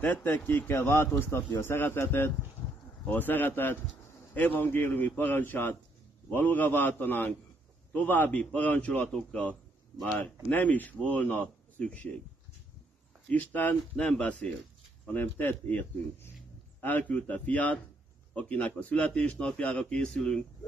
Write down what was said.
Tettekké kell változtatni a szeretetet, ha a szeretet evangéliumi parancsát valóra váltanánk, további parancsolatokra már nem is volna szükség. Isten nem beszélt, hanem tett értünk. Elküldte fiát, akinek a születésnapjára készülünk.